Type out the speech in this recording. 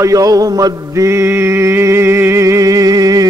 یوم الدین۔